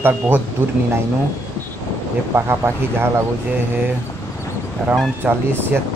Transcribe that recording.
ତାର୍ ବହୁତ ଦୂର ନି ନାଇନୁ, ଏ ପାଖାପାଖି ଯାହା ଲାଗୁଛେ ହେ ଆରାଉଣ୍ଡ 40 ୟା।